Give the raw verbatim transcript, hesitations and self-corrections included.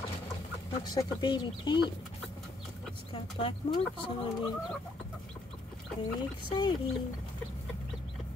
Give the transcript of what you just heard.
Looks like a baby paint. It's got black marks on it. Very exciting.